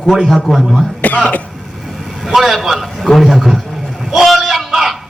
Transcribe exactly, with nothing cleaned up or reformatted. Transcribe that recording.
ಕೋಳಿ ಹಾಕುವ ಅನ್ನುವ. ಹಾ. ಕೋಳಿ ಹಾಕುವಲ್ಲ. ಕೋಳಿ ಹಾಕುವ. ಕೋಳಿ ಅನ್ನ.